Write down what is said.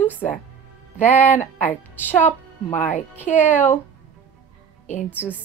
Juicer. Then I chop my kale into